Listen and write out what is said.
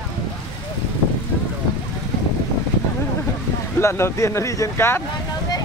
Lần đầu tiên nó đi trên cát.